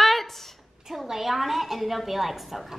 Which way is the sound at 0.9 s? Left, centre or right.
Centre.